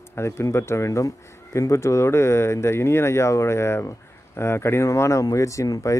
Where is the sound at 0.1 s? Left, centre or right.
Left.